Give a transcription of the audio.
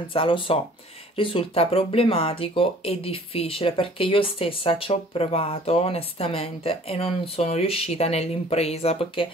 Lo so, risulta problematico e difficile perché io stessa ci ho provato onestamente e non sono riuscita nell'impresa, perché.